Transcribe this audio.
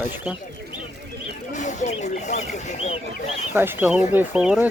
Качка. Качка голубий фаворит.